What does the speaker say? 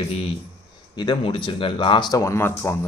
இதை முடிச்சிருங்க. லாஸ்ட்டாக 1 மார்க் வாங்க.